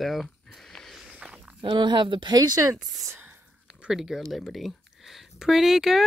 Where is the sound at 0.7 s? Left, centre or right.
Centre.